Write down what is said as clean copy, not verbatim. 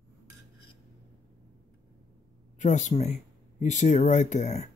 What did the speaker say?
Trust me, you see it right there.